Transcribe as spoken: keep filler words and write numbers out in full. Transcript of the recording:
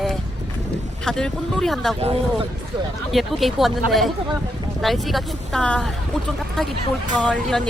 다들 꽃놀이 한다고 예쁘게 입고 왔는데 날씨가 춥다. 옷 좀 따뜻하게 입고 올걸 이런.